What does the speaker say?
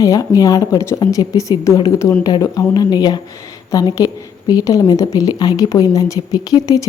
మీ ఆడపడుచు అని చెప్పి సిద్ధు అడుగుతూ ఉంటాడు. అవునన్నయ్య, తనకే పీటల మీద పెళ్ళి ఆగిపోయిందని చెప్పి కీర్తి.